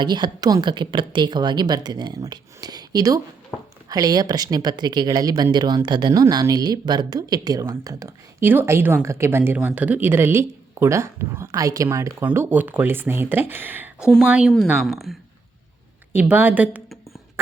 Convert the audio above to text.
10 ಅಂಕಕ್ಕೆ ಪ್ರತ್ಯೇಕವಾಗಿ ಬರ್ತಿದ್ದೇನೆ ನೋಡಿ. ಇದು ಹಳೆಯ ಪ್ರಶ್ನೆ ಪತ್ರಿಕೆಗಳಲ್ಲಿ ಬಂದಿರುವಂಥದ್ದನ್ನು ನಾನು ಇಲ್ಲಿ ಬರೆದು ಇಟ್ಟಿರುವಂಥದ್ದು. ಇದು 5 ಅಂಕಕ್ಕೆ ಬಂದಿರುವಂಥದ್ದು. ಇದರಲ್ಲಿ ಕೂಡ ಆಯ್ಕೆ ಮಾಡಿಕೊಂಡು ಓದ್ಕೊಳ್ಳಿ ಸ್ನೇಹಿತರೆ. ಹುಮಾಯೂನ್ ನಾಮ, ಇಬಾದತ್.